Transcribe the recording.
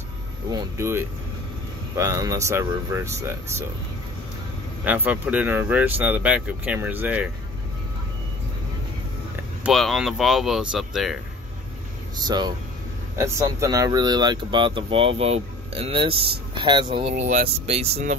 It won't do it, but unless I reverse that. So now if I put it in reverse, now the backup camera is there. But on the Volvo, it's up there. So that's something I really like about the Volvo. And this has a little less space than the